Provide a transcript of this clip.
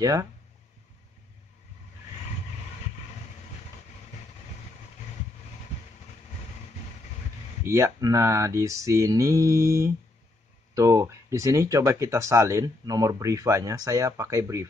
Ya, nah di sini tuh, di sini coba kita salin nomor Brivanya. Saya pakai Briva.